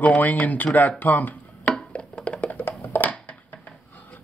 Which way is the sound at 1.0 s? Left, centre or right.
Left.